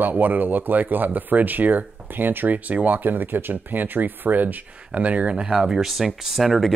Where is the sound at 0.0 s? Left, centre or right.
Right.